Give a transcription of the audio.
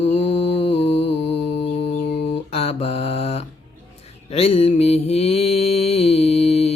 আবা ইলমিহি।